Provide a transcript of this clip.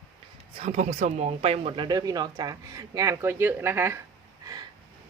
สมองไปหมดแล้วเด้อพี่น้องจ๋างานก็เยอะนะคะ